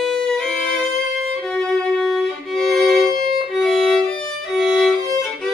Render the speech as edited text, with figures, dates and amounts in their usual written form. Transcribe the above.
(no speech)